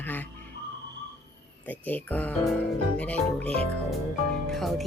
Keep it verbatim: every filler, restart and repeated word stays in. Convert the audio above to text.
คะ แต่เจ๊ก็ไม่ได้ดูแลเขาเท่าที่